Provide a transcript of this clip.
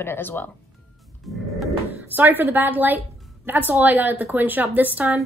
As well. Sorry for the bad light. That's all I got at the coin shop this time.